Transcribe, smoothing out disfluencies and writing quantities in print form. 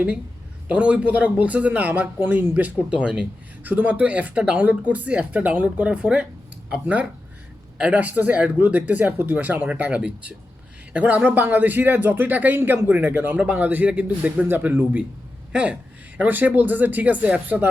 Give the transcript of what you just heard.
হয়নি। তখন ওই প্রতারক বলছে যে না, আমার কোনো ইনভেস্ট করতে হয়নি, শুধুমাত্র অ্যাপসটা ডাউনলোড করছি, অ্যাপসটা ডাউনলোড করার পরে আপনার অ্যাড আসতেছে, অ্যাডগুলো দেখতেছি আর প্রতি মাসে আমাকে টাকা দিচ্ছে। এখন আমরা বাংলাদেশিরা যতই টাকা ইনকাম করি না কেন, আমরা বাংলাদেশিরা কিন্তু দেখবেন যে আপনি লোভী। হ্যাঁ, এখন সে বলছে যে ঠিক আছে অ্যাপসটা।